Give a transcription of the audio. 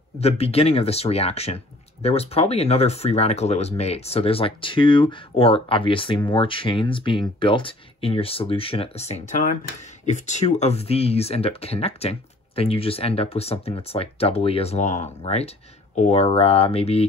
The beginning of this reaction, there was probably another free radical that was made. So there's like two or obviously more chains being built in your solution at the same time. If two of these end up connecting, then you just end up with something that's like doubly as long, right? Or maybe